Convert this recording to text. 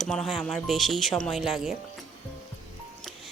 মনে হয় আমার বেশি সময় লাগে।